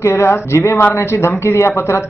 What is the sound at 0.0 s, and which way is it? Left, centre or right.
A man's voice, left.